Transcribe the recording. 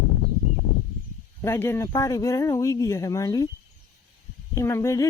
ગાજરને પારી ભેરે ને ઉગી ગયા છે માંડવી. એમાં બે.